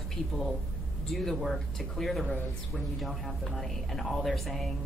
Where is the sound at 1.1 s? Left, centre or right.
Centre.